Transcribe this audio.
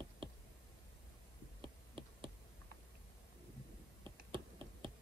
(no speech)